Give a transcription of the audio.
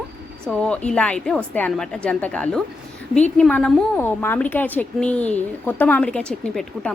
So ఇలా అయితే వస్తాయి అన్నమాట జంతకాలు. వీటిని మనము మామిడికాయ చట్నీ, కొత్త మామిడికాయ చట్నీ పెట్టుకుంటాం.